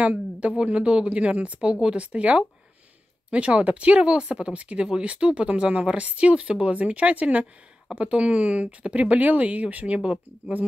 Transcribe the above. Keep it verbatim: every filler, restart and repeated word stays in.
Довольно долго, наверное, с полгода стоял. Сначала адаптировался, потом скидывал листву, потом заново растил, все было замечательно. А потом что-то приболело и, в общем, не было возможности.